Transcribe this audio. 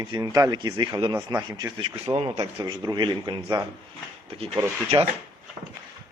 Continental, який заїхав до нас на хімчисточку салону. Так, це вже другий Лінкольн за такий короткий час.